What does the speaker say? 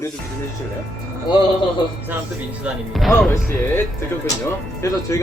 좀 해주실래요? 이 사람 또 민수단입니다. 아, 역시 들켰군요. 그래서 저희가.